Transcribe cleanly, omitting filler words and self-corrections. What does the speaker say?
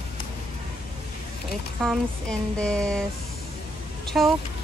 So it comes in this taupe.